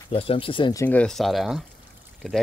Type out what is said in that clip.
Lăsăm să se încingă sarea, că de